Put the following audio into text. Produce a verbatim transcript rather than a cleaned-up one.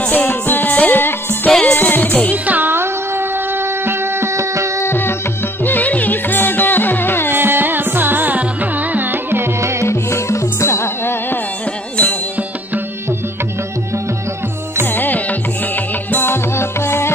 Tei tei tei.